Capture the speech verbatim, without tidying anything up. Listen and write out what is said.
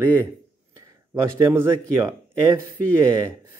Nós temos aqui, ó, F E.